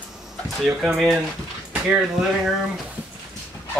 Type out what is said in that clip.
So you'll come in here to the living room.